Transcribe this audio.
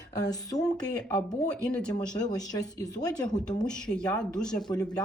Сумки або іноді, можливо, щось із одягу, тому що я дуже полюбляю.